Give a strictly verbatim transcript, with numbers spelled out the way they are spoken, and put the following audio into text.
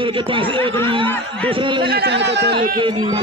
के पास एक रन दूसरा लेना चाहते थे लेकिन।